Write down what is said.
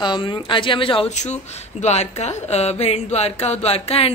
ଆଜି ଆମେ ଯାଉଛୁ ଦ୍ୱାରକା, ଭେଣ୍ଟ ଦ୍ୱାରକା ଆଉ ଦ୍ୱାରକା। ଆଣ୍ଡ।